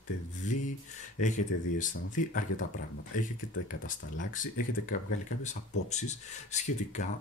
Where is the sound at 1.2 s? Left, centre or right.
Centre.